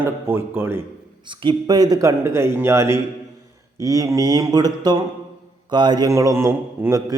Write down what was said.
പോയിക്കോളി. സ്കിപ്പ് ചെയ്ത് കണ്ടു കഴിഞ്ഞാൽ ഈ മീൻപിടുത്തം കാര്യങ്ങളൊന്നും നിങ്ങൾക്ക്.